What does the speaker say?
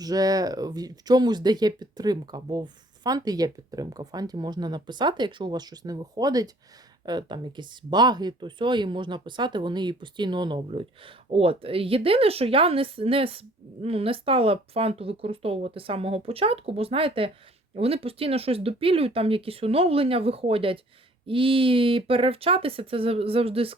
Вже в чомусь, де є підтримка, бо в Фанти є підтримка. В Фанті можна написати, якщо у вас щось не виходить, там якісь баги, то сьо, їм можна писати, вони її постійно оновлюють. От. Єдине, що я ну, не стала Фанту використовувати з самого початку, бо, знаєте, вони постійно щось допілюють, там якісь оновлення виходять, і перевчатися це завжди.